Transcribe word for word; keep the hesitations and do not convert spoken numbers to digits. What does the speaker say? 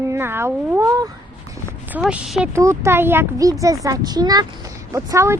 Coś się tutaj, jak widzę, zacina, bo cały